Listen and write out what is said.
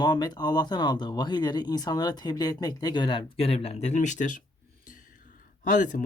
Muhammed Allah'tan aldığı vahiyleri insanlara tebliğ etmekle görevlendirilmiştir. Hz.